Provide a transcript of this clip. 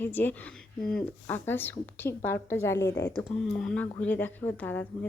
যে আকাশ ঠিক বাল্বটা জ্বালিয়ে দেয়। তখন মোহনা ঘুরে দেখে ওর দাদা।